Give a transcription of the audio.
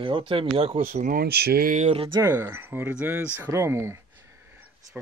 O tym, jak usunąć rdzę z chromu.